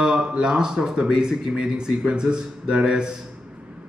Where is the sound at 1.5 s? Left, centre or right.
Right.